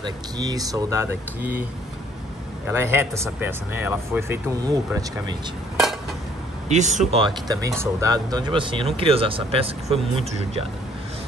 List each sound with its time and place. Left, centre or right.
0.0 s speech: centre
2.6 s speech: centre
6.7 s speech: right